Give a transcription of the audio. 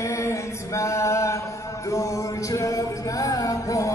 Etmə, dur köhnə.